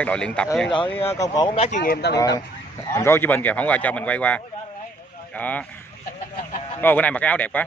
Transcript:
Đội luyện tập nha. Đội câu lạc bộ bóng đá chuyên nghiệp người ta luyện tập. Thành phố Hồ Chí Minh kìa, phóng qua cho mình quay qua. Đó. Ô, bữa nay mặc cái áo đẹp quá.